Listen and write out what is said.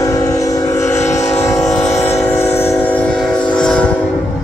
(no speech)